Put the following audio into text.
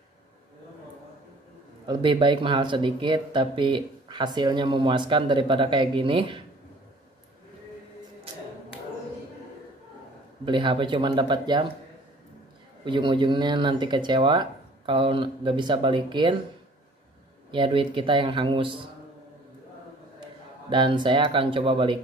Lebih baik mahal sedikit tapi hasilnya memuaskan daripada kayak gini. Beli HP cuman dapat jam, ujung-ujungnya nanti kecewa kalau nggak bisa balikin, ya duit kita yang hangus. Dan saya akan coba balik.